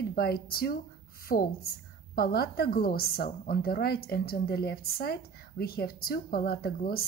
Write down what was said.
By two folds, palatoglossal. On the right and on the left side, we have two palatoglossal.